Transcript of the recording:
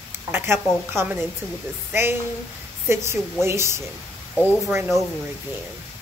I kept on coming into the same situation over and over again.